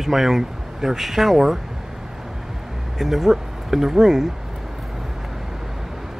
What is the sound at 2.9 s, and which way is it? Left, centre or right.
Speech, centre.